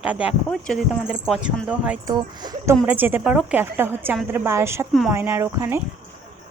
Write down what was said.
দেখো, যদি তোমাদের পছন্দ হয় তো তোমরা যেতে পারো। ক্যাফটা হচ্ছে আমাদের বারাসাত ময়নার ওখানে।